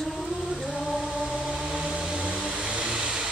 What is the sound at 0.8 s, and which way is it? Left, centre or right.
Chant, centre.